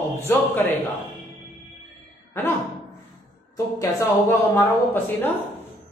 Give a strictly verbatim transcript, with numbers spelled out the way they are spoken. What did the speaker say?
Observe करेगा, है ना, तो कैसा होगा हमारा वो पसीना?